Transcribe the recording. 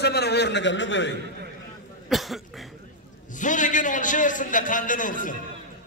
Mana o'rniga любой. Zo'r ekan, olishaversin-da, qandini ursin.